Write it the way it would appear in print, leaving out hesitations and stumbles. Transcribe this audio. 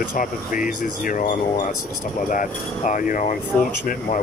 The type of visas you're on, all that sort of stuff like that. You know, I'm fortunate my